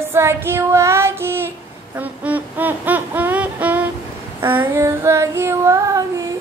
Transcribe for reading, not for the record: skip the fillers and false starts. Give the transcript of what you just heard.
Sagi wagi. I'm just wagi wagi.